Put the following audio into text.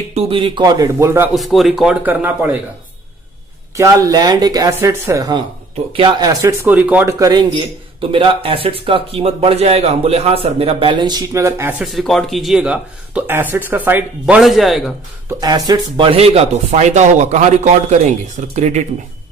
To be recorded, बोल रहा उसको रिकॉर्ड करना पड़ेगा। क्या लैंड एक एसेट्स है? हाँ। तो क्या एसेट्स को रिकॉर्ड करेंगे तो मेरा एसेट्स का कीमत बढ़ जाएगा? हम बोले हाँ सर, मेरा बैलेंस शीट में अगर एसेट्स रिकॉर्ड कीजिएगा तो एसेट्स का साइड बढ़ जाएगा, तो एसेट्स बढ़ेगा तो फायदा होगा। कहां रिकॉर्ड करेंगे सर? क्रेडिट में।